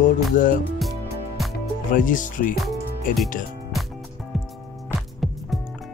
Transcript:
Go to the registry editor.